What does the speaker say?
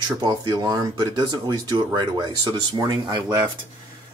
Trip off the alarm, but it doesn't always do it right away. So this morning I left.